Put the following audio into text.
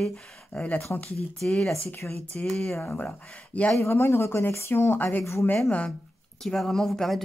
La tranquillité, la sécurité, voilà. Il y a vraiment une reconnexion avec vous-même qui va vraiment vous permettre.